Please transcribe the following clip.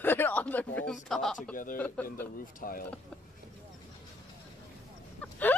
On the Balls got rooftop. together in the roof tile.